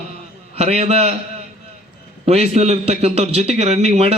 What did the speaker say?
ಹರೆಯದ ವಯಸ್ಸಿನಲ್ಲಿರ್ತಕ್ಕಂಥವ್ರ ಜೊತೆಗೆ ರನ್ನಿಂಗ್ ಮಾಡಿ.